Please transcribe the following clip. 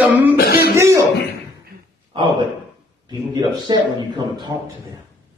a big deal. Oh, but people get upset when you come and talk to them.